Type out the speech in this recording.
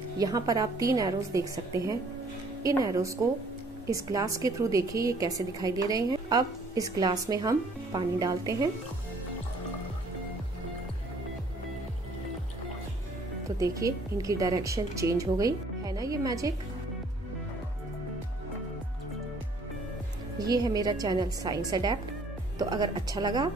यहाँ पर आप 3 एरोस देख सकते हैं। इन एरोस को इस ग्लास के थ्रू देखिए, ये कैसे दिखाई दे रहे हैं। अब इस ग्लास में हम पानी डालते हैं तो देखिए इनकी डायरेक्शन चेंज हो गई है ना। ये मैजिक। ये है मेरा channel science adapt. तो अगर अच्छा लगा।